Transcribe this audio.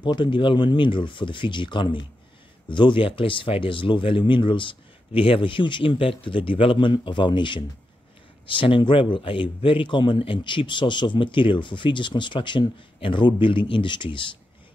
Important development mineral for the Fiji economy. Though they are classified as low-value minerals, they have a huge impact to the development of our nation. Sand and gravel are a very common and cheap source of material for Fiji's construction and road building industries.